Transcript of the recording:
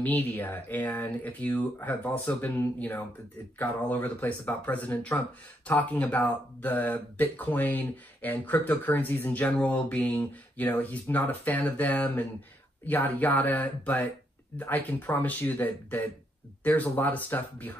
Media. And if you have also been, you know, it got all over the place about President Trump talking about the Bitcoin and cryptocurrencies in general being, you know, he's not a fan of them and yada, yada. But I can promise you that there's a lot of stuff behind.